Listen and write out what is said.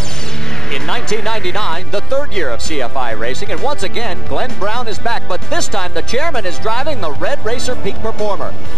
In 1999, the third year of CFI Racing, and once again, Glenn Brown is back, but this time the chairman is driving the Red Racer Peak Performer.